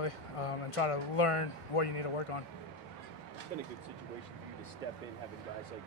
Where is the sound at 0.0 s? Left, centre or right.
Left.